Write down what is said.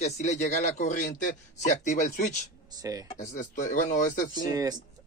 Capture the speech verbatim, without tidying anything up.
Que si le llega la corriente, se activa el switch. Sí. Es esto, bueno, este es un Sí, es,